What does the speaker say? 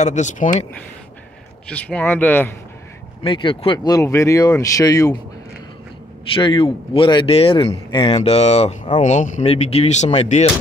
At this point, just wanted to make a quick little video and show you what I did, and I don't know, maybe give you some ideas.